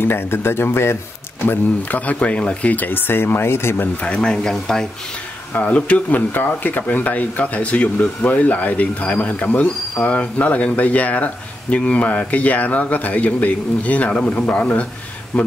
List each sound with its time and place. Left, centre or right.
0.0 s speech: left
2.0 s speech: left
4.0 s speech: centre
5.5 s speech: left